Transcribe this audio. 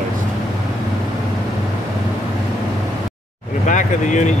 In the back of the unit,